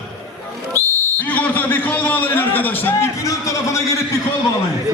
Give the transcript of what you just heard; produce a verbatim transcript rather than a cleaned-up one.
Büyük orta bir kol bağlayın arkadaşlar. İpin ön tarafına gelip bir kol bağlayın.